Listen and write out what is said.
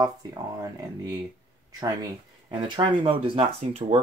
Off, the on, and the TryMe. And the TryMe mode does not seem to work.